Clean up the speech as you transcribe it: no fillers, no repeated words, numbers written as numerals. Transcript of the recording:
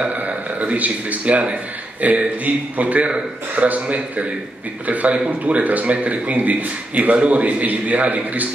Radici Cristiane, di poter trasmettere, di poter fare cultura e trasmettere quindi i valori e gli ideali cristiani.